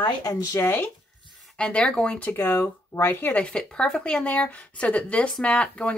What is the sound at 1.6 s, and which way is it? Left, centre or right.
Speech, centre.